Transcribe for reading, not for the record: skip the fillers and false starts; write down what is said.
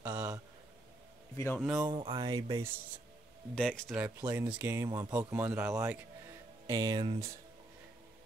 If you don't know, I based decks that I play in this game on Pokemon that I like, and